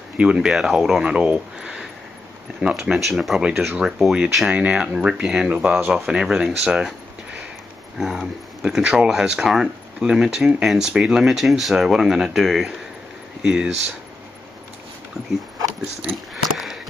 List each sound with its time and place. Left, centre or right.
0.2 s speech: centre
5.9 s speech: centre
8.0 s speech: centre
16.5 s a sound: centre